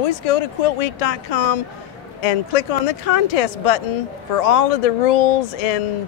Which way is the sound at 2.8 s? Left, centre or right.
Left.